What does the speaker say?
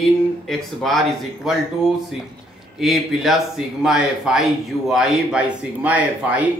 X bar is equal to A plus sigma Fi U I by sigma Fi.